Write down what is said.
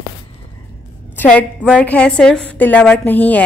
Thread work है, सिर्फ तिल्ला work नहीं है।